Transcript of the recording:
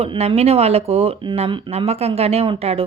నమ్మిన వాళ్లకు నమ్మకంగానే ఉంటాడు.